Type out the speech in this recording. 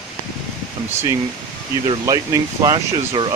I'm seeing either lightning flashes or